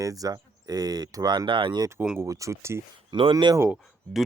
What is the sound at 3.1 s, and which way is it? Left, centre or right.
Speech, right.